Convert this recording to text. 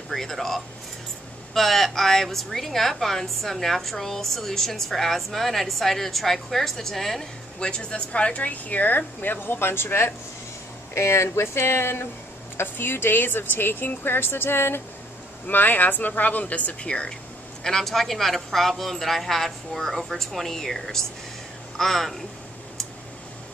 Breathe at all. But I was reading up on some natural solutions for asthma, and I decided to try quercetin, which is this product right here. We have a whole bunch of it. And within a few days of taking quercetin, my asthma problem disappeared. And I'm talking about a problem that I had for over 20 years.